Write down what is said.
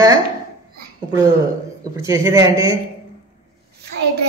ఇప్పుడు చేసేది ఏంటి?